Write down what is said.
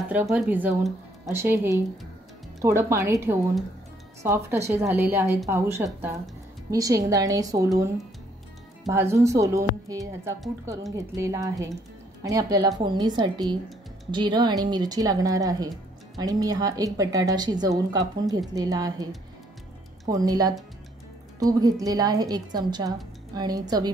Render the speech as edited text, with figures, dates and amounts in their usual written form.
रात्रभर भिजवून असे हे थोडं पाणी ठेवून सॉफ्ट असे झालेले आहेत, पाहू शकता. मी शेंगदाणे सोलून भाजून सोलून हे ह्याचा कूट करून घेतलेला आहे. आणि आपल्याला फोडणीसाठी जिरं आणि मिरची लागणार आहे. आणि मी हा एक बटाटा शिजवून कापून घेतलेला आहे. फोडणीला तूप घेतलेला आहे 1 चमचा आणि चवी.